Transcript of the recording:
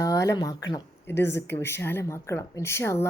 വിശാലമാക്കണം, risk വിശാലമാക്കണം ഇൻഷാ അല്ലാ.